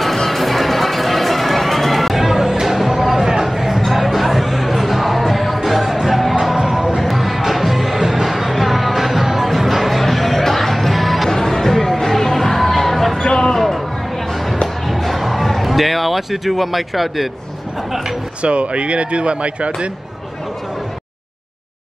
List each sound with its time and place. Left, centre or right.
0.3 s music: centre
2.6 s a sound: centre
3.8 s music: centre
6.5 s music: centre
7.0 s music: centre
11.2 s music: centre
13.2 s music: left
13.6 s music: centre
14.3 s a sound: centre
14.9 s music: centre
18.4 s speech: right